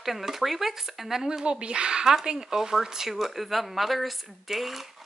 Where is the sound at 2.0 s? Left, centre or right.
Centre.